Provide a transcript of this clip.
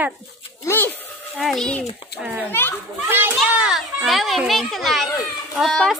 Leaf. Ah, leaf. Make fire. Then we make like Opa.